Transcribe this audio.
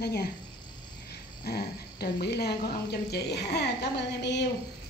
Cả nhà. Trần Mỹ Lan con ông chăm chỉ. Cảm ơn em yêu.